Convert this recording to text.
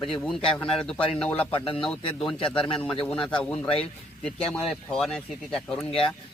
म्हणजे ऊन काय होणार आहे, दुपारी 9ला पडणार, 9 ते 2च्या दरम्यान म्हणजे उन्हाचा ऊन राहील, तितक्यामुळे फवारण्या शेतीच्या करून घ्या.